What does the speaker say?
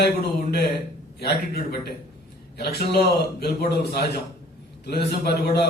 నాయకుడు ఉండే యాటిట్యూడ్ బట్టే ఎలక్షన్లో గెలుపోవడం సహజం. తెలుగుదేశం పార్టీ కూడా.